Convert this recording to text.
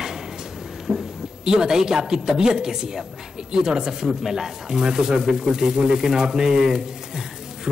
ये बताइए कि आपकी तबीयत कैसी है अब? ये थोड़ा सा फ्रूट में लाया था। मैं तो सर बिल्कुल ठीक हूँ, लेकिन आपने ये।